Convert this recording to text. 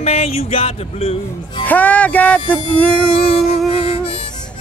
Man, you got the blues. I got the blues.